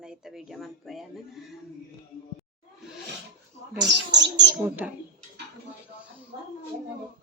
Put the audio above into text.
ಐತ ವೀಡಿಯೋ ಮನ್ಪುವೆ ಯಾನ್. ಊಟ.